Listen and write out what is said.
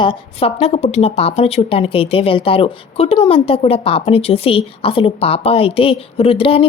స్వప్నకు పుట్టిన పాపను చూడటానికైతే వెళ్తారు. కుటుంబం అంతా కూడా పాపని చూసి అసలు పాప అయితే రుద్రాని.